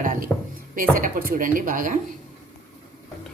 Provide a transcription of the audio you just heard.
వేసేటప్పుడు చూడండి బాగా.